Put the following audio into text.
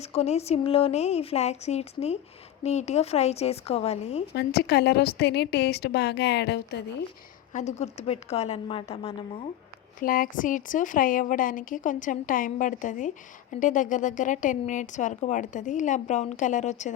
చేసుకొని సిమ్లోనే ఈ ఫ్లాక్స్ సీడ్స్ని నీట్గా ఫ్రై చేసుకోవాలి. మంచి కలర్ వస్తేనే టేస్ట్ బాగా యాడ్ అవుతుంది, అది గుర్తుపెట్టుకోవాలన్నమాట మనము. Flax seeds fry అవ్వడానికి కొంచెం టైం పడుతుంది, అంటే దగ్గర దగ్గర 10 మినిట్స్ వరకు పడుతుంది. ఇలా బ్రౌన్ కలర్ వచ్చే.